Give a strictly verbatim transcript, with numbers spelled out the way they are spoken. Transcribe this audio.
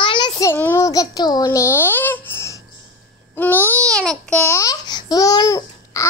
செண்முகத்தோனே, நீ எனக்கு மூன்.